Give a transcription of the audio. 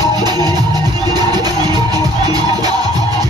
(no speech)